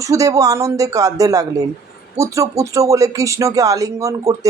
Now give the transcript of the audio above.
বসুদেবও আনন্দে কাঁদতে লাগলেন। পুত্র পুত্র বলে কৃষ্ণকে আলিঙ্গন করতে।